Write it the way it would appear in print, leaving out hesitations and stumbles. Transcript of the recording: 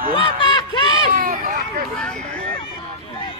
Come on, Marcus!